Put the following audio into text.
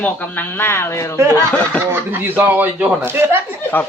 เหมาะกับหนังหน้าเลยรองเท้า โอ้ ที่ซอยโจ้นะ ครับ.